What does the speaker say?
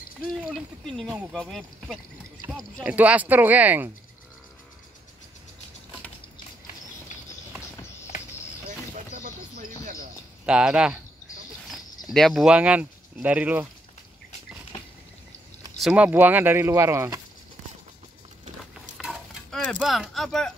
Di Olimpik ini nganggo gawe pet. Bagus. Itu Astro, geng. Tak ada. Dia buangan dari luar. Semua buangan dari luar, Bang. Eh, Bang, apa?